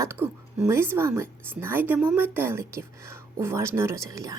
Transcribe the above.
Ми з вами знайдемо метеликів. Уважно розгляньте.